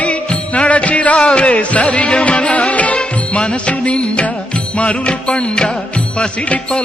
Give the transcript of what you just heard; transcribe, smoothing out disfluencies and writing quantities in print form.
నడచిరావే సరిగమల, మనసు నిండా మరులు పండ పసిడి.